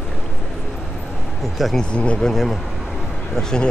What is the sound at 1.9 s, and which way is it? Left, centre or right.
Speech, left.